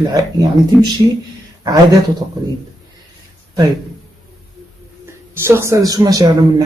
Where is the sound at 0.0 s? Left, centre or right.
Centre.